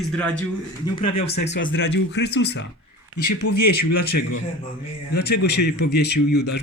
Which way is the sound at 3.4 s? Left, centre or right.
Left.